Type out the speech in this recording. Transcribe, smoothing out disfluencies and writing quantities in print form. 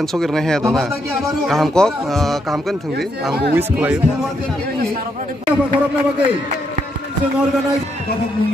Sogirnai he dana. Kaham kok, kaham khe thwngdi, ang bo wish khlaio. Khorokna bagwi chwng organize.